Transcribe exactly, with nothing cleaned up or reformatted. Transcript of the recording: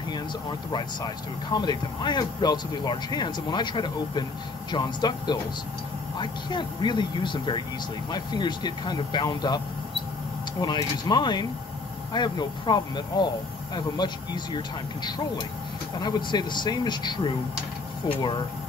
Hands aren't the right size to accommodate them. I have relatively large hands, and when I try to open John's duckbills, I can't really use them very easily. My fingers get kind of bound up. When I use mine, I have no problem at all. I have a much easier time controlling. And I would say the same is true for